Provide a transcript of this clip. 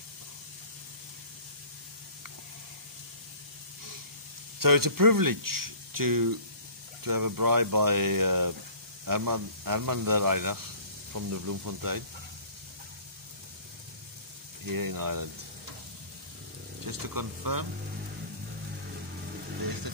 So it's a privilege to have a braai by Herman de Reinach from the Bloemfontein here in Ireland. Just to confirm, there's the